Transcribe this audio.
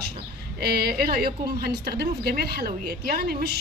إيه رأيكم؟ هنستخدمه في جميع الحلويات، يعني مش.